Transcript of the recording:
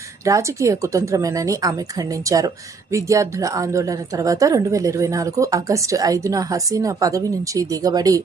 రాజకీయ కుతంత్రమేనని ఆమె ఖండించారు. విద్యార్థుల ఆందోళన తర్వాత 2024 ఆగస్టు 5న హసీనా పదవి నుంచి దిగబడి.